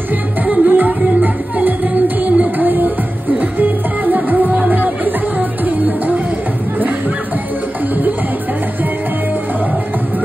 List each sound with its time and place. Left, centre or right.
0.5 s music: right
2.2 s music: right
2.6 s music: right